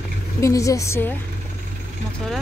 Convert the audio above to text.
Bineceğiz şeye, motora.